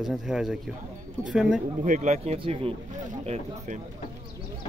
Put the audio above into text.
R$ 300 aqui, ó. Tudo fêmea, né? O borrego lá é 520. É, tudo fêmea.